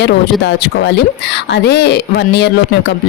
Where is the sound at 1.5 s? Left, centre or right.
Left.